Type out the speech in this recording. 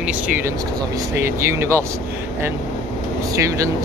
Uni students, because obviously Unibus and students.